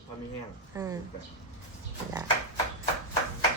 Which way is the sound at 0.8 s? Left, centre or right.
Centre.